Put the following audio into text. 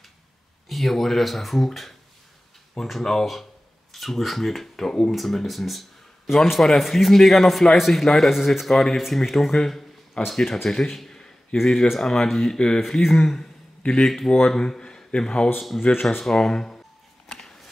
Hier wurde das verfugt und schon auch zugeschmiert, da oben zumindest. Sonst war der Fliesenleger noch fleißig. Leider ist es jetzt gerade hier ziemlich dunkel. Aber es geht tatsächlich. Hier seht ihr, dass einmal die Fliesen gelegt wurden im Hauswirtschaftsraum.